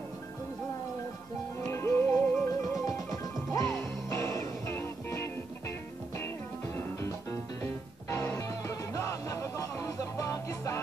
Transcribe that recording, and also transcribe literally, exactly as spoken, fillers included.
Brings life to me. Hey! But you know I'm never gonna lose the funky side.